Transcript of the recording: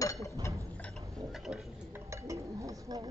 Questions?